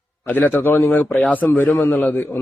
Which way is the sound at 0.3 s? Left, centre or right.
Left.